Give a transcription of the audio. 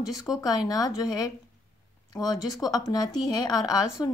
जिसको कायनात जो है और जिसको अपनाती है, are also.